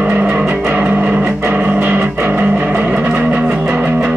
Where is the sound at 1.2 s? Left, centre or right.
Centre.